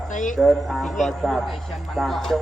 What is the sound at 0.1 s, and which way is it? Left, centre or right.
Speech, left.